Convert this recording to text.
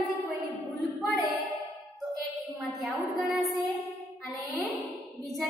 કોઈની ભૂલ પડે તો એ ટીમમાંથી આઉટ ગણાશે અને બીજા.